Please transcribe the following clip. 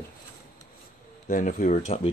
Then if we